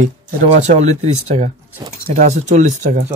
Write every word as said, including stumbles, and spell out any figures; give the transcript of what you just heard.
এটাও আছে অনলি তিরিশ টাকা। এটা আছে চল্লিশ টাকা।